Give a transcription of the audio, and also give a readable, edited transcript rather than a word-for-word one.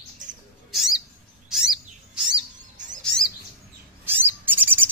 (no speech)